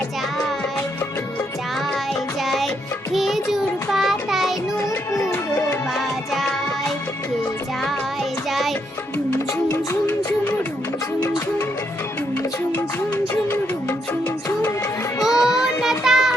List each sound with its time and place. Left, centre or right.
2.4 s music: centre
3.9 s child singing: centre
6.0 s music: centre
8.4 s music: centre
15.2 s child singing: centre